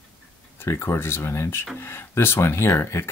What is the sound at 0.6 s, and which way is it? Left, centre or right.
Speech, left.